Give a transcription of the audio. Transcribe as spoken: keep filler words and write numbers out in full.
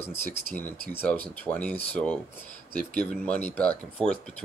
sixteen and two thousand twenty, so they've given money back and forth between.